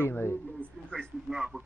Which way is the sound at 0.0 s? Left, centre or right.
Left.